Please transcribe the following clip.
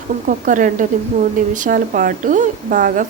ఇంకొక 2-3 నిమిషాల పాటు బాగా.